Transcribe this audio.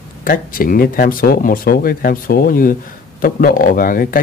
Cách chỉnh cái tham số, một số cái tham số như tốc độ và cái cách.